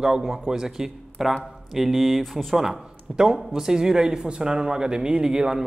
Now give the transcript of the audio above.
Alguma coisa aqui para ele funcionar. Então, vocês viram aí ele funcionando no HDMI, liguei lá no